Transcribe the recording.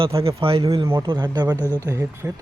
থাকে file wheel, motor, হেডা ফেডা যত head fade.